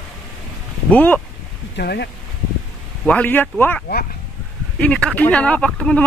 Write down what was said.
Bu. Jalannya. Wah, lihat, wah. Wah. Ini kakinya napak, teman-teman.